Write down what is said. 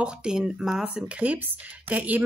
Auch den Mars im Krebs, der eben